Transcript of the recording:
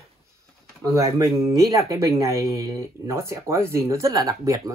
Mọi người, mình nghĩ là cái bình này nó sẽ có gì nó rất là đặc biệt.